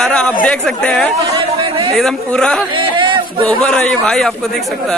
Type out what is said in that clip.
आप देख सकते हैं एकदम पूरा गोबर है ये भाई, आपको दिख सकता है।